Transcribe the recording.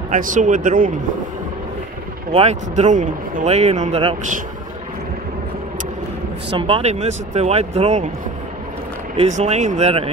I saw a drone, white drone, laying on the rocks. If somebody missed the white drone, is laying there.